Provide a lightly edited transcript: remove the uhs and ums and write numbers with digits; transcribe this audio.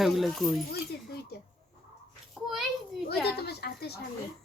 ওগুলো কই? ওই যে দুইটা। কই? ওই যে তোমার হাতের সামনে।